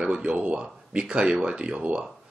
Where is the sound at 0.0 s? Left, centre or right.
Centre.